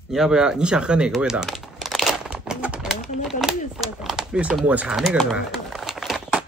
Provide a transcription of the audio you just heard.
你要不要？你想喝哪个味道？我要喝那个绿色的。绿色抹茶那个是吧？